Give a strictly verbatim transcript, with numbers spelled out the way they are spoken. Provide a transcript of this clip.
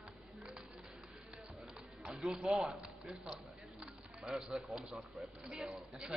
Om du er foran. Bedst hånd, mand. Man er sidder og kommer med sådan noget crap, man. Hvad laver du? Jeg.